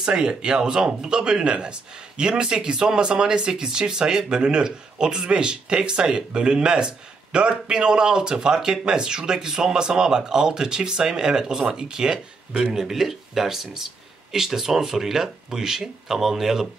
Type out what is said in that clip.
Sayı. Ya o zaman bu da bölünemez. 28 son basamağı ne? 8 çift sayı bölünür. 35 tek sayı bölünmez. 4016 fark etmez. Şuradaki son basamağa bak. 6 çift sayı mı? Evet, o zaman 2'ye bölünebilir dersiniz. İşte son soruyla bu işi tamamlayalım.